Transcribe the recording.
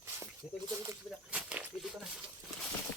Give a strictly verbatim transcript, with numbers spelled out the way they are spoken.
Dito, dito, dito, dito. Dito na.